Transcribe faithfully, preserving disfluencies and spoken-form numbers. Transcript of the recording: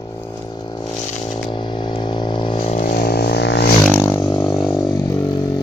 (no speech)